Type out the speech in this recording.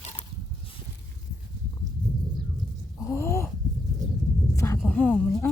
โอ้ ฟ้าก็ฮ้องมื้อนี้ เอ้า